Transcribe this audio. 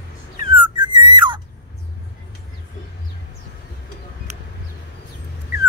(no speech)